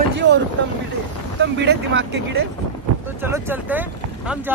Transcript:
जी और उत्तम भिड़े, उत्तम भिड़े दिमाग के कीड़े। तो चलो चलते हैं हम।